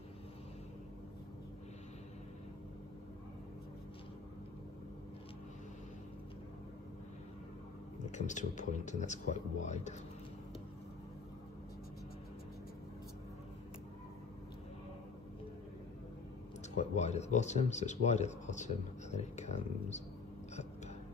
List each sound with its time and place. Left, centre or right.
8.1 s speech: left
16.7 s speech: left